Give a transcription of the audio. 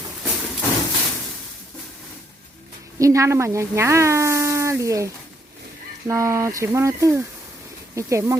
Ib hnab no mas hnyav hnyav li. No tsis muaj leej twg, ces muaj.